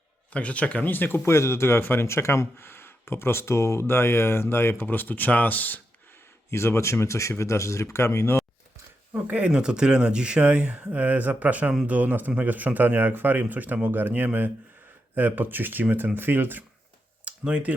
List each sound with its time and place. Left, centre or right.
0.3 s speech: left
1.2 s speech: left
4.8 s speech: left
6.5 s speech: left
9.1 s speech: right
17.2 s a sound: right